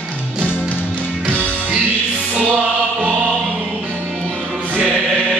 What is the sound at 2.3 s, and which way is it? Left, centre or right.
Music, right.